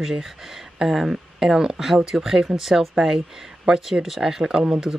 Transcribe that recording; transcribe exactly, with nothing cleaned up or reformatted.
Um, en dan houdt hij op een gegeven moment zelf bij wat je dus eigenlijk allemaal doet.